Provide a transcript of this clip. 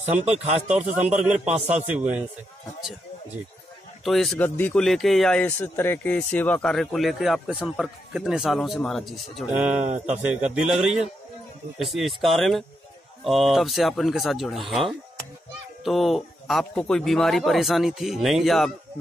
संपर्क, खास तौर से संपर्क मेरे 5 साल से हुए हैं इनसे। अच्छा जी। तो इस गद्दी को लेके या इस तरह के सेवा कार्य को लेके आपके संपर्क कितने सालों से महाराज जी से जुड़े हैं? तब से गद्दी लग रही है इस कार्य में, और तब से आप इनके साथ जुड़े हैं। हाँ। तो आपको कोई बीमारी परेशानी थी नहीं या?